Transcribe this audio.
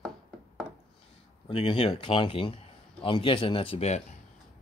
Well, you can hear it clunking. I'm guessing that's about